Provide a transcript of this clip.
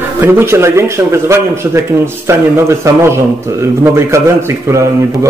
Panie wójcie, największym wyzwaniem, przed jakim stanie nowy samorząd w nowej kadencji, która niedługo